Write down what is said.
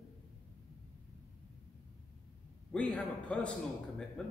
We have a personal commitment.